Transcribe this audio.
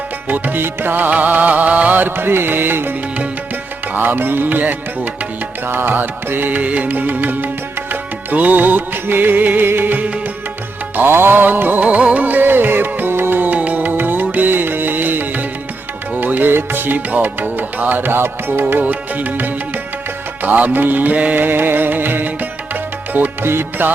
পতিতার প্রেমী, আমি এক পতিতার প্রেমী, দুঃখে অনলে পুড়ে হয়েছি ভবহারা পথি, আমি এক পতিতা।